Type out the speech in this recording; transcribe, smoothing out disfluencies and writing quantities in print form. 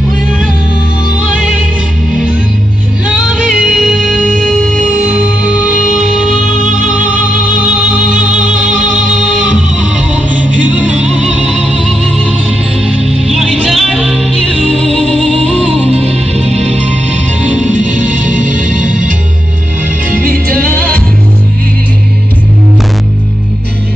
Will always love you. You, my darling, you. Bittersweet.